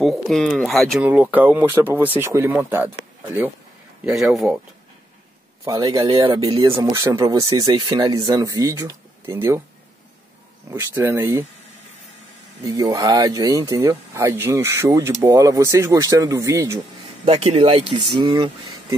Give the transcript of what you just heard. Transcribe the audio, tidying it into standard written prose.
Pouco com o rádio no local, eu vou mostrar pra vocês com ele montado. Valeu? Já já eu volto. Fala aí, galera, beleza? Mostrando pra vocês aí, finalizando o vídeo, entendeu? Mostrando aí. Liguei o rádio aí, entendeu? Radinho show de bola. Vocês gostando do vídeo, dá aquele likezinho, entendeu?